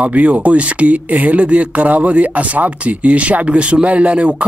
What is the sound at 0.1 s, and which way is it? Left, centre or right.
Speech, right.